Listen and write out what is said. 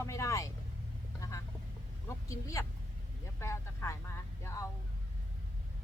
ไม่ได้ นะคะ นกกินเรียบ เดี๋ยวไปเอาตะข่ายมา เดี๋ยวเอา